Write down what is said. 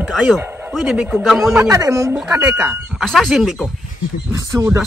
Kaayo. Pwede bi ko gamon ninyo. Mata mo buka de ka. Assassin bi ko. Suda.